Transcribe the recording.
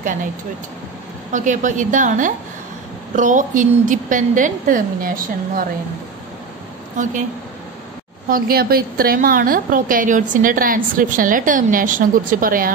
എടുക്കാനായിട്ട് പറ്റും. ഓക്കെ, അപ്പോൾ ഇതാണ് raw independent termination എന്ന് പറയുന്നത്. ഓക്കെ, അപ്പോൾ ഇത്രയുമാണ് പ്രോകാരിയോട്സിന്റെ ട്രാൻസ്ക്രിപ്ഷനിലെ ടെർമിനേഷനെ കുറിച്ച് പറയാൻ.